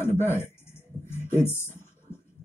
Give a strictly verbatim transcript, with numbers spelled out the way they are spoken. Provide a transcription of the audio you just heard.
In the bag. It's.